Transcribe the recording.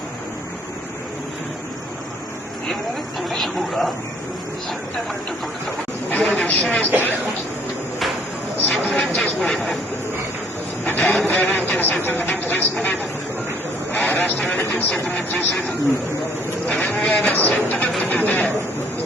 ఇన్ని తెలిసి కూడా సెంటిమెంట్ తోటి ఏదైనా ఇష్యూ వస్తే సెటిల్మెంట్ చేసుకునేది. ఇటు ఆంధ్ర వాళ్ళతో సెటిల్మెంట్ చేసుకునేది, మహారాష్ట్ర వాళ్ళతో సెటిల్మెంట్ చేసేది, తెలంగాణ సెంటిమెంట్ మీద.